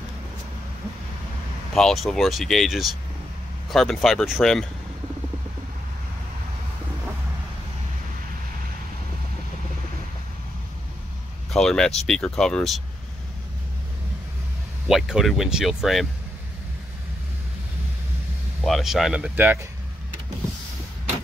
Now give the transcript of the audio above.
Polished Livorsi gauges, carbon fiber trim. Color matched speaker covers, white coated windshield frame, a lot of shine on the deck.